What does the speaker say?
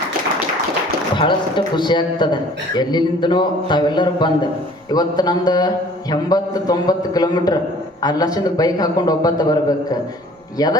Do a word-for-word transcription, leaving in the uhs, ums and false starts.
ಬಹಳಷ್ಟು ಖುಷಿ ಆಗ್ತದೆ. ಎಲ್ಲಿಂದನೋ ತಾವೆಲ್ಲರೂ ಬಂದು ಇವತ್ತು ನಂದು ಎಂಬತ್ತು ತೊಂಬತ್ತು ಕಿಲೋಮೀಟ್ರ್ ಅಲ್ಲಸಿಂದ ಬೈಕ್ ಹಾಕೊಂಡು ಒಬ್ಬತ್ತ ಬರ್ಬೇಕು. ಎದ.